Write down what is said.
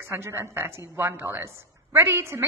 $631. Ready to make